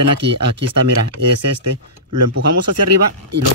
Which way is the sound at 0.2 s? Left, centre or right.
Right.